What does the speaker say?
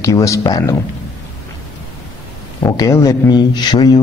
QSPanel. Okay, let me show you